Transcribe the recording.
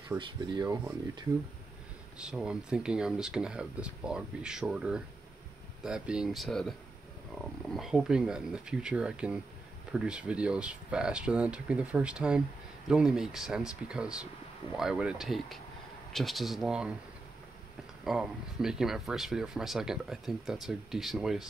First video on YouTube, so I'm thinking I'm just gonna have this vlog be shorter. That being said, I'm hoping that in the future I can produce videos faster than it took me the first time. It only makes sense because why would it take just as long making my first video for my second? I think that's a decent way to